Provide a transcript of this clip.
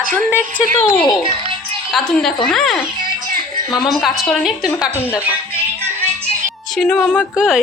Cartoon দেখছে তো, cartoon দেখো। হ্যাঁ মামাম কাজ করে নিক, তুমি কার্টুন দেখো। শুনো মামা কই?